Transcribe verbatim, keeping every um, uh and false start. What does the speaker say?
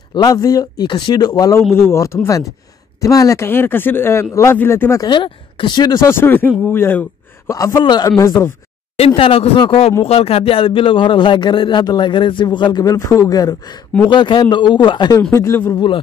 Lavia iyo Caicedo waa laba madow horta, ma fahanti? Timaha le kaxiira Caicedo, Lavia le timaha kaxiira, Caicedo saas uu idinkugu yahay. Cafalla masraf. Intaana kusoo kooba muuqaalka. Haddii aad bilowga hore laagaray, hadda laagaray si muuqaalka meel fog u gaaro. Muuqaalkana ugu wacay mid Liverpool ah.